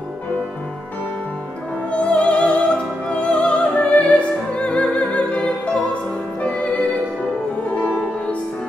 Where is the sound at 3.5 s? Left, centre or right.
Centre.